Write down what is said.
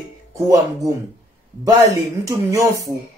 Kuwa mgumu, bali mtu mnyofu.